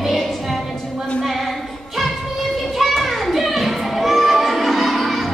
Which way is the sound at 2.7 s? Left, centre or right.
Centre.